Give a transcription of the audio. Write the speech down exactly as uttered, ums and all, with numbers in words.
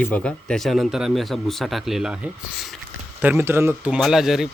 बघा, त्याच्यानंतर आम्ही असा भुसा टाकलेला आहे. तर मित्रांनो, तुम्हाला जरी.